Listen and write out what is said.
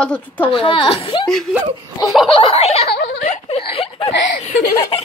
더 좋다고 해야지.